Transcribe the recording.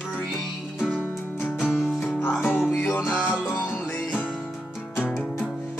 Breathe. I hope you're not lonely.